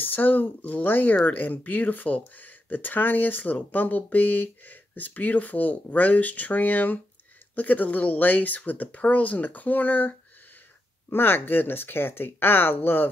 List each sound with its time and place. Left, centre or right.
0.0 s speech: left
11.1 s speech: left